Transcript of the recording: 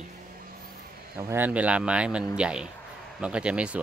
เพราะฉะนั้นเวลาไม้มันใหญ่ มันก็จะไม่สวย